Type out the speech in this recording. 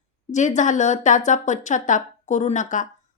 जे झालं त्याचा पश्चाताप करू नका.